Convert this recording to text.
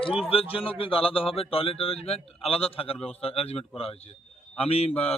পুরুষদের জন্য কিন্তু আলাদাভাবে টয়লেট অ্যারেঞ্জমেন্ট, আলাদা থাকার ব্যবস্থা অ্যারেঞ্জমেন্ট করা হয়েছে। আমি